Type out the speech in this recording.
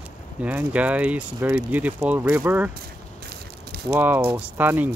Yan guys, very beautiful river. Wow, stunning.